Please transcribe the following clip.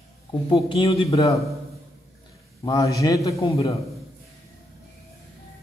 Com um pouquinho de branco. Magenta com branco.